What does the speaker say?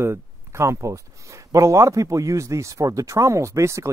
compost. But a lot of people use these for the trommels. Basically